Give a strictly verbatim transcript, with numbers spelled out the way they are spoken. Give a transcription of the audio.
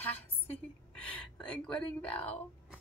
Sassy, like wedding vow.